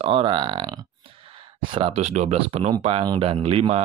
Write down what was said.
orang, 112 penumpang dan 5